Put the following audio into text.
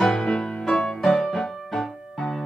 (no speech)